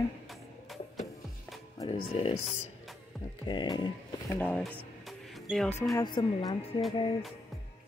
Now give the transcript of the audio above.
What is this? Okay, $10. They also have some lamps here, guys.